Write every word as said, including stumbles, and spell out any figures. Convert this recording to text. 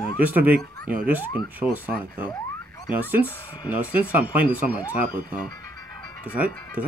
You know, just to make, you know, just to control Sonic though. You know, since, you know, since I'm playing this on my tablet though, cause I, cause